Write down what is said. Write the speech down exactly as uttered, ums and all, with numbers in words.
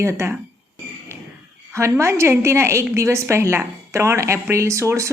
હતા. હનુમાન જયંતિના એક દિવસ પહેલાં ત્રણ એપ્રિલ સોળસો.